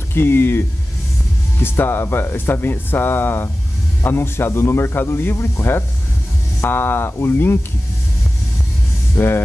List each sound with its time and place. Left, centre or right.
0.1 s speech: left
9.1 s speech: left